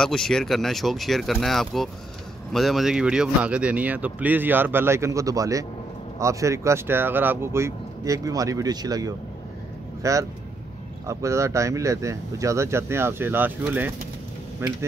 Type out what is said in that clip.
कुछ शेयर करना है, शौक शेयर करना है, आपको मज़े मज़े की वीडियो बना के देनी है, तो प्लीज़ यार बेल आइकन को दबा लें। आपसे रिक्वेस्ट है, अगर आपको कोई एक भी हमारी वीडियो अच्छी लगी हो। खैर आपको ज़्यादा टाइम ही लेते हैं, तो ज़्यादा चाहते हैं आपसे लास्ट व्यू लें, मिलते हैं।